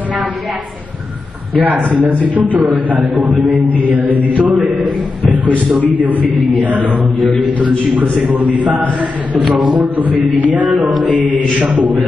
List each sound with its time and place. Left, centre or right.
1.6 s a man's voice: right
5.9 s a man's voice: right
10.6 s a man's voice: right